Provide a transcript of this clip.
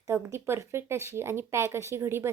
तर अगदी परफेक्ट अशी आणि पॅक अशी घडी.